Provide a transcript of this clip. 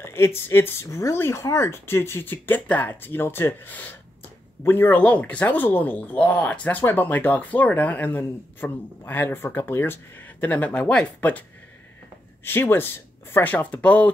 It's really hard to get that, you know, to when you're alone, because I was alone a lot. That's why I bought my dog Florida, and then I had her for a couple of years. Then I met my wife, but she was fresh off the boat.